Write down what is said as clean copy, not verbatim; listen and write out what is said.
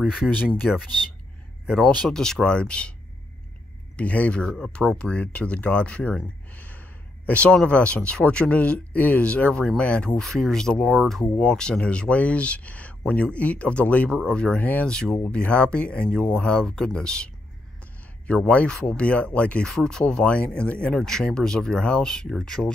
Refusing gifts. It also describes behavior appropriate to the God-fearing. A Song of Ascents. Fortunate is every man who fears the Lord, who walks in his ways. When you eat of the labor of your hands, you will be happy and you will have goodness. Your wife will be like a fruitful vine in the inner chambers of your house. Your children.